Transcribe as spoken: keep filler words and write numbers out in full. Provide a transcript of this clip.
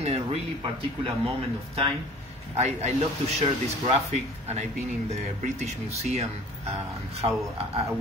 In a really particular moment of time. I, I love to share this graphic, and I've been in the British Museum, um, how I, I